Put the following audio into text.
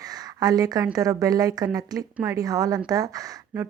ಅಲ್ಲೇ ಕಾಣ್ತಿರೋ ಬೆಲ್ಲೈಕನ್ನ ಕ್ಲಿಕ್ ಮಾಡಿ, ಆಲ್ ಅಂತ.